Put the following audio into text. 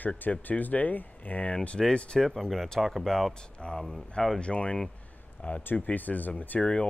Trick Tip Tuesday, and today's tip I'm going to talk about how to join two pieces of material.